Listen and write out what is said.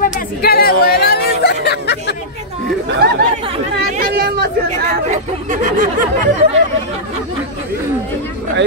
Que le duela, dice. Está bien emocionado.